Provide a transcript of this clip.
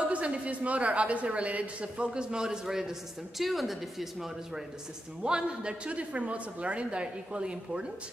Focus and diffuse mode are obviously related. So focus mode is related to system 2 and the diffuse mode is related to system 1. They're two different modes of learning that are equally important.